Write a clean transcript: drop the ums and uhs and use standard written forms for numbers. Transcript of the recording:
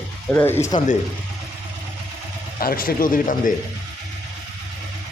এটা স্থান দে, আরেকটা একটু ওদিকে টান দে।